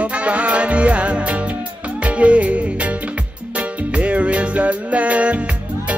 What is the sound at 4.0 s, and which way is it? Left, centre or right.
Music, right.